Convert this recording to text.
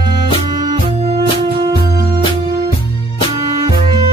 (no speech)